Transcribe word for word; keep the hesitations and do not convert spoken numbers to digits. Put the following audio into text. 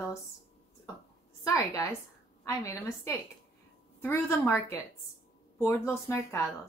Oh, sorry guys, I made a mistake. Through the markets, por los mercados.